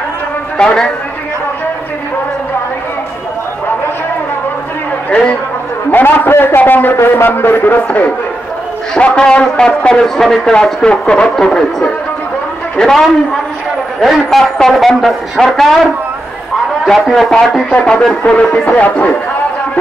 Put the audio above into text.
তাহলে এই মোনাফেক এবং বেঈমানদের বিরুদ্ধে সকল পাটকলের শ্রমিকরা আজকে ঐক্যবদ্ধ হয়েছে এবং এই পাটকল বন্ধ সরকার, জাতীয় পার্টি তো তাদের কোলে পিঠে আছে।